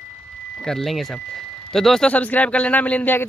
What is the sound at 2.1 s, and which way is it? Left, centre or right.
Speech, left.